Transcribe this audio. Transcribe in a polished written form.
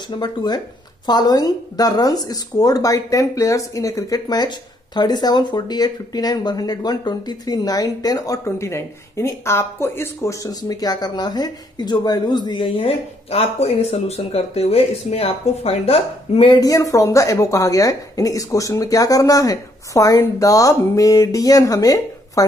Number 2 है, following the runs scored by 10 players in a cricket match 37, 48, 59, 101, 23, 9, 10 और 29। यानी आपको इस क्वेश्चन में क्या करना है कि जो वैल्यूज दी गई हैं आपको इन्हें सोल्यूशन करते हुए इसमें आपको find the median from the above कहा गया है। यानी इस क्वेश्चन में क्या करना है, find the median हमें।